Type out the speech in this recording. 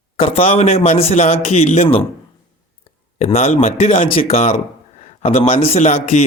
കർത്താവിനെ മനസ്സിലാക്കിയില്ലെന്നും എന്നാൽ മറ്റ് രാജ്യക്കാർ അത് മനസ്സിലാക്കി.